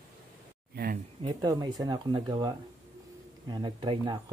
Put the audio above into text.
Yan. Ito, may isa na akong nagawa. Yan, nag-try na ako.